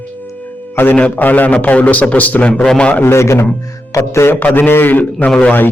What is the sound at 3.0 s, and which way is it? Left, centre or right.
Speech, left.